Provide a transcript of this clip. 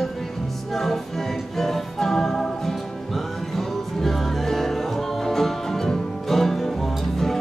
Every snowflake that falls, mine holds none at all, but the one.